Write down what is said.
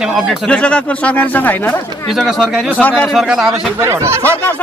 Update छ। यो जग्गाको सरकारी जग्गा होइन र? यो जग्गा सरकारी हो, सरकारलाई आवश्यक पर्यो। सरकार।